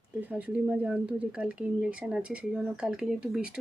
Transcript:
তো শাশুড়ি মা জানতো যে কালকে ইঞ্জেকশান আছে, সেই জন্য কালকে যেহেতু বৃষ্টি।